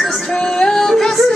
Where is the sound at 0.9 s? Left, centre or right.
Centre.